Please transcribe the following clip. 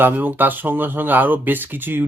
এবং তার সঙ্গে সঙ্গে আরও বেশ কিছু।